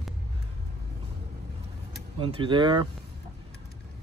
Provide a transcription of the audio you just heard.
One through there.